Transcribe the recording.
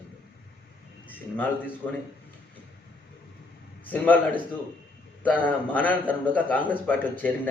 సినిమాలు తీసుకొని సినిమాలు నడుస్తూ తన మానాన్ని తనుడగా కాంగ్రెస్ పార్టీలో చేరింది.